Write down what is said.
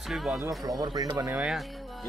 Sleeve बाजू में flower print बने हुए हैं।